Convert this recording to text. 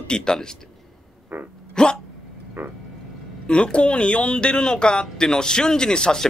って言ったんですって。うわっ、向こうに呼んでるのかなっていうのを瞬時に察して。